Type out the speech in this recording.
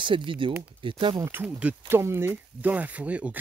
Cette vidéo est avant tout de t'emmener dans la forêt au